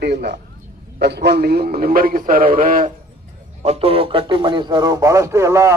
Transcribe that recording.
ಇಲ್ಲ. ಲಕ್ಷ್ಮಣ್ ನಿಂಬರ್ಗಿ ಸರ್ ಅವರೇ ಮತ್ತು ಕಟ್ಟಿಮನಿ ಸರ್, ಬಹಳಷ್ಟು ಎಲ್ಲ.